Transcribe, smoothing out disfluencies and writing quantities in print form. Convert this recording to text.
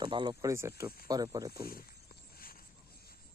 ভালো পড়েছে, একটু পরে পরে তুলব।